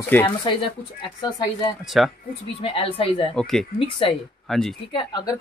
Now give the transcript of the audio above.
M size है, कुछ XL size है, अच्छा, कुछ बीच में एल साइज है, ओके, मिक्स है ये। हाँ जी, ठीक है। अगर।